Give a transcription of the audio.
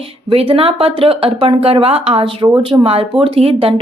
વેદનાપત્ર અર્પણ કરવા આજ રોજ માલપુરથી દંડ.